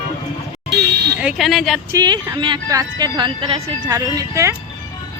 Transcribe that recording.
এইখানে যাচ্ছি আমি একটা আজকে ধনতেরাসের ঝাড়ু নিতে।